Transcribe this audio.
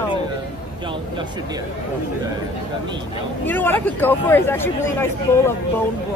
You know what I could go for is actually a really nice bowl of bone broth.